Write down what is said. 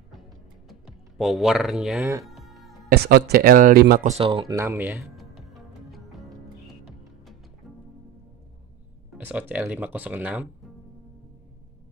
Powernya SOCL 506 ya. SOCL 506.